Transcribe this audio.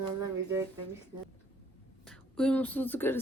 Kanalına video eklemiştim. Uyumsuzluk.